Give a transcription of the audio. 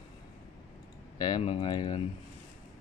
Để mình.